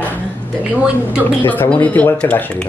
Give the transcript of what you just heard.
Está bien bonito. Está bonito igual que el Ashley.